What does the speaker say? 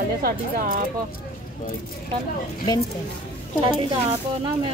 ساڈی تاں آپ۔ 20. ساڈی تاں آپ نا میں۔